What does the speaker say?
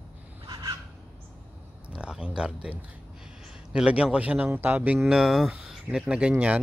Ang aking garden. Nilagyan ko siya ng tabing na net na ganyan.